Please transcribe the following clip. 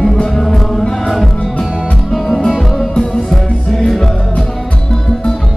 Sexy love.